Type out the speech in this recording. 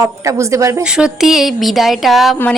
সবটা বুঝতে পারবে। সত্যি এই বিদায়টা মানে।